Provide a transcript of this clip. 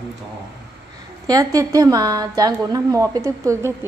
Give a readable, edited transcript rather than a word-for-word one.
Thiab tiag tiag mas cav nkaus nag hmo peb twb pw kiag.